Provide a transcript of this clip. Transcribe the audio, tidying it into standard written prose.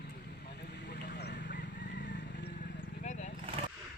ఏమైందే?